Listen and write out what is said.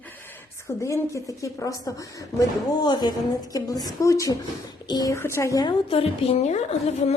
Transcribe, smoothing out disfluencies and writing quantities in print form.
Сходинки такі просто медові, вони такі блискучі. І хоча є ото рипіння, але воно.